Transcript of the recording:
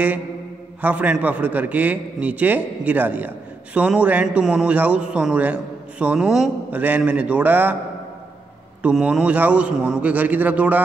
Huffed and puffed करके नीचे गिरा दिया। Sonu ran to Monu's house. Sonu ran मैंने दौड़ा, to Monu's house, Monu के घर की तरफ दौड़ा।